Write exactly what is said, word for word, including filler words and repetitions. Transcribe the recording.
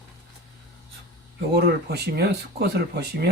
요거를 보시면, 수컷을 보시면.